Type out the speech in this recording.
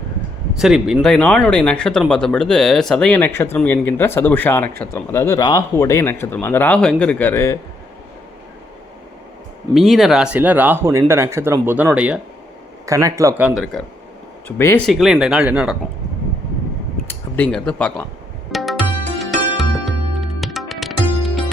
சரி, இன்றைய நாளுடைய நட்சத்திரம் பார்த்த பொழுது சதய நட்சத்திரம் என்கின்ற சதபிஷா நட்சத்திரம், அதாவது ராகுவுடைய நட்சத்திரம். அந்த ராகு எங்கே இருக்கார்? மீன ராசியில் ராகு நின்ற நட்சத்திரம் புதனுடைய கனெக்டில் உட்காந்துருக்கார். ஸோ பேசிக்கலி இன்றைய நாள் என்ன நடக்கும் அப்படிங்கிறது பார்க்கலாம்.